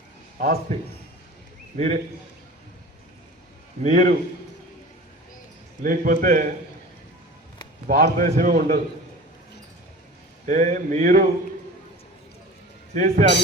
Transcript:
ఆస్తి మీరే. మీరు లేకపోతే భారతదేశమే ఉండదు. మీరు చేసే.